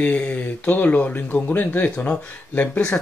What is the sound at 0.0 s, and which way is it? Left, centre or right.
Speech, centre.